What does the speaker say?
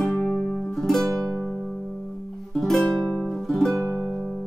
(no speech)